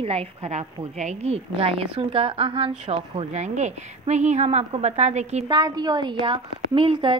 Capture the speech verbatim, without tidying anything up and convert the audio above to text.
Life खराब हो जाएगी। जहाँ ये सुनकर अहान शौक हो जाएंगे। वहीं हम आपको बता दें कि दादी और रिया मिलकर।